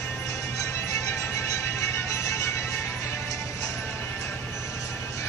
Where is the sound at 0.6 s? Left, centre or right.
Left.